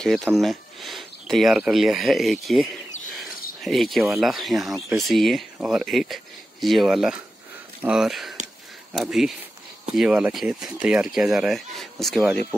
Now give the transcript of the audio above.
खेत हमने तैयार कर लिया है, एक ये वाला यहाँ पे से ये, और एक ये वाला, और अभी ये वाला खेत तैयार किया जा रहा है। उसके बाद ये।